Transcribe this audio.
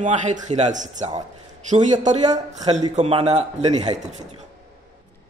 واحد خلال 6 ساعات. شو هي الطريقة؟ خليكم معنا لنهاية الفيديو.